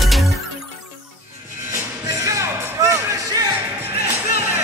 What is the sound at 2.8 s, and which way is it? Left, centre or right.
Music, right.